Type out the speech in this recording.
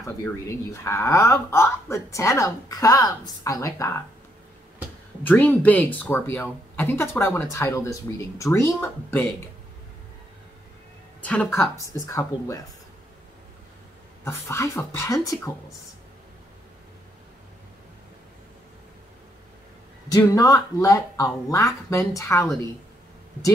Of your reading, you have, oh, the Ten of Cups. I like that. Dream big, Scorpio. I think that's what I want to title this reading. Dream big. Ten of Cups is coupled with the Five of Pentacles. Do not let a lack mentality